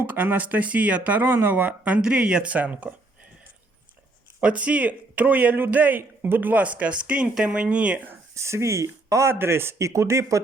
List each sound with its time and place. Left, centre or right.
0.0 s speech: right
4.4 s speech: centre
8.1 s speech: right
9.3 s speech: right